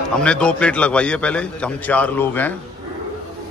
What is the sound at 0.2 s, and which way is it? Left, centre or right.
Speech, centre.